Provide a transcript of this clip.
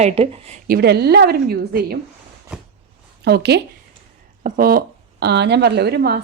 ആയിട്ട് ഇവിടെ എല്ലാവരും യൂസ് ചെയ്യും. ഓക്കെ, അപ്പോൾ ഞാൻ പറഞ്ഞില്ല, ഒരു മാസം.